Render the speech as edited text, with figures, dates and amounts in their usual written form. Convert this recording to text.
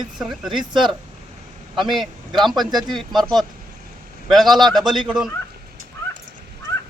रीतसर आम्ही ग्रामपंचायतीमार्फत बेळगावला डबल ईकडून.